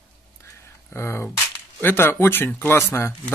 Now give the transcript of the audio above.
Это очень классная.